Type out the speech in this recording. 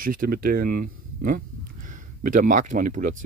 Geschichte mit den, ne, mit der Marktmanipulation.